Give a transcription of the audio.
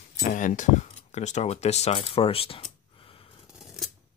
And I'm going to start with this side first.